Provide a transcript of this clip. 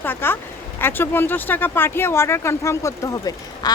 টাকা, 150 টাকা পাঠিয়ে অর্ডার কনফার্ম করতে হবে।